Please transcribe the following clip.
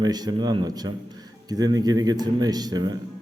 İşlemini anlatacağım. Gideni geri getirme işlemi.